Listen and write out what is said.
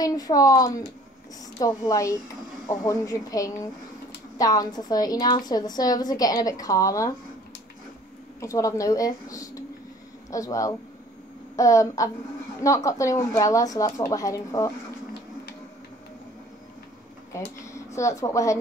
From stuff like 100 ping down to 30 now, so the servers are getting a bit calmer, is what I've noticed as well. I've not got the new umbrella, so that's what we're heading for. Okay, so that's what we're heading.